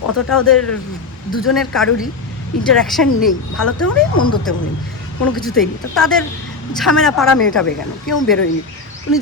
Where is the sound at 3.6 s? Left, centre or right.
Left.